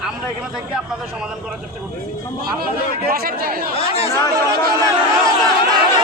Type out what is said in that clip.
আমরা এখানে থেকে আপনাদের সমাধান করার চেষ্টা করতেছি। আপনাদের।